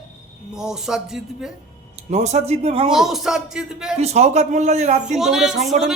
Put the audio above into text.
নওশাদ জিতবে। নওশাদ জিতবে ভাঙড়ে? নওশাদ জিতবে। কি শওকত মোল্লা যে রাত দিন দৌড়ে সংগঠন।